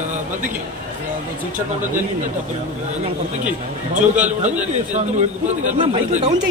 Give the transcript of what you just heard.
మందికి శిక్షణ ఇవ్వడం జరిగింది. 72,000 మందికి ఉద్యోగాలు ఇవ్వడం జరిగింది. ఎంతమందికి ఉపాధి కల్పించడం జరిగింది.